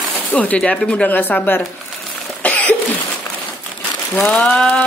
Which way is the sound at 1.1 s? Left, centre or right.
Left.